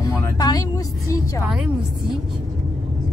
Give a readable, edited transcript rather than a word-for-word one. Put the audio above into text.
Par les moustiques. Par les moustiques.